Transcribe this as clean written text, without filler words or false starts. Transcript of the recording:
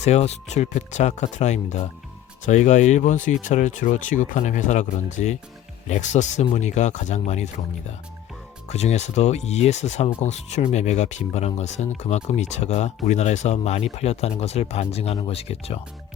안녕하세요. 수출 폐차 카트라입니다. 저희가 일본 수입차를 주로 취급하는 회사라 그런지 렉서스 문의가 가장 많이 들어옵니다. 그 중에서도 ES350 수출 매매가 빈번한 것은 그만큼 이 차가 우리나라에서 많이 팔렸다는 것을 반증하는 것이겠죠.